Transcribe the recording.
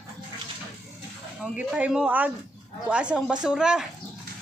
Ang gipahimo ag kuasa ang basura.